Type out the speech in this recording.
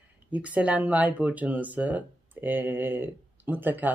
Yükselen Ay burcunuzu mutlaka.